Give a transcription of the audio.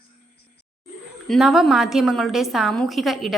നവമാധ്യമങ്ങളുടെ സാമൂഹിക.